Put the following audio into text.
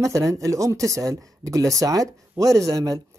مثلا الأم تسأل تقول له سعد، where is أمل؟